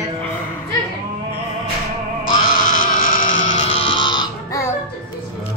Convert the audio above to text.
Oh.